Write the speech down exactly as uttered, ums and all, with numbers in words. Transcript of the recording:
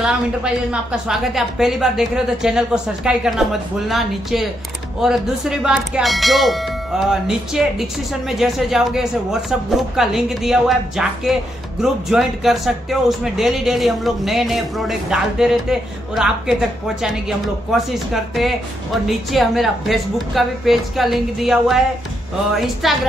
Jalaram enterprises में आपका स्वागत है। आप पहली बार देख रहे हो तो चैनल को सब्सक्राइब करना मत भूलना नीचे। और दूसरी बात कि आप जो नीचे डिस्क्रिप्शन में जैसे जाओगे ऐसे व्हाट्सएप ग्रुप का लिंक दिया हुआ है, आप जाके ग्रुप ज्वाइन कर सकते हो। उसमें डेली डेली हम लोग नए नए प्रोडक्ट डालते रहते हैं और आपके तक पहुंचाने की हम लोग कोशिश करते हैं। और नीचे हमारा फेसबुक का भी पेज का लिंक दिया हुआ है, इंस्टाग्राम।